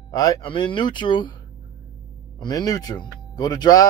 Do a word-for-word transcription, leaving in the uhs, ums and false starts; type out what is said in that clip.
All right, I'm in neutral. I'm in neutral. Go to drive.